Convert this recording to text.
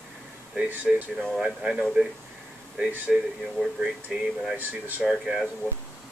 They say, you know, I know they say that, you know, we're a great team, and I see the sarcasm.